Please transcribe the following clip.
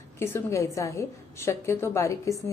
किसून घ्यायचा आहे. शक्यतो बारीक किसणी.